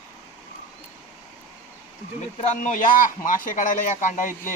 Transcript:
मित्रांनो, या मासे काढायला या कांडाळीतले.